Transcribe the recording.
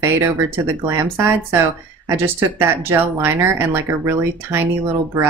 Fade over to the glam side. So I just took that gel liner and like a really tiny little brush.